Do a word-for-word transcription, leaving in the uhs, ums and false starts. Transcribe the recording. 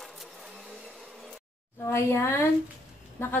So, ayan. Naka